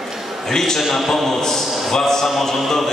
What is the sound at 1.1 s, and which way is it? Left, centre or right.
A man's voice, centre.